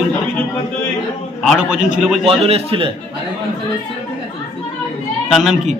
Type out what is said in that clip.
আরো কজন ছিল বলছে? কজন এসেছিলে? তার নাম কি?